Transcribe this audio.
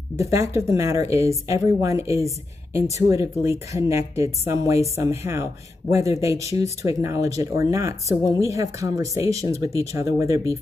The fact of the matter is everyone is intuitively connected some way, somehow, whether they choose to acknowledge it or not. So when we have conversations with each other, whether it be